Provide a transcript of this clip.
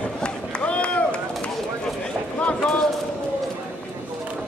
Come on, Cole.